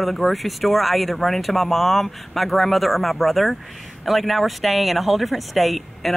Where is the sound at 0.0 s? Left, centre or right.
Centre.